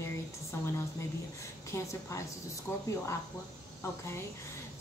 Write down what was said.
Married to someone else, maybe a Cancer, Pisces, a Scorpio, Aqua, okay?